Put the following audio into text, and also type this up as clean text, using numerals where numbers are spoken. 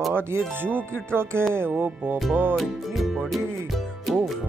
ये जू की ट्रक है। ओ बाबा इतनी बड़ी। ओ।